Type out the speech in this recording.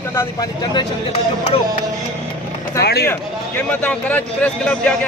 ڪنداسين پنهنجي جنريشن کي ته جو پڙهو. اسان ڪيئن ڪنهن مهل توهان ڪراچي پريس ڪلب جي اڳيان.